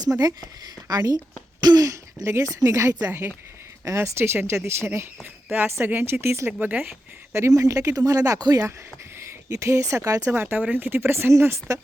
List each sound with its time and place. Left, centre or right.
0.9 s speech: right
2.2 s speech: right
3.0 s speech: right
3.8 s speech: right
6.2 s speech: right
6.6 s speech: right
7.3 s speech: right
9.5 s speech: right
10.4 s speech: right